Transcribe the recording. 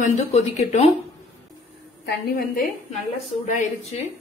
வந்து கொதிக்கட்டும். தண்ணி வந்து நல்லா சூடாயிருச்சு.